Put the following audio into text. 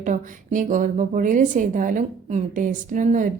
കേട്ടോ. ഇനി ഗോതമ്പ് പൊടിയിൽ ചെയ്താലും ടേസ്റ്റിനൊന്നും.